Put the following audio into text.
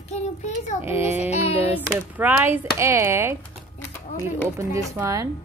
Can you please open this egg? And the surprise egg. We'll open this one.